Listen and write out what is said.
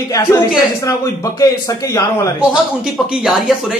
ऐसा रिश्ता जिस तरह कोई बक्के सके यारों वाला रिश्ता। बहुत उनकी पक्की यारी है। सुरैया।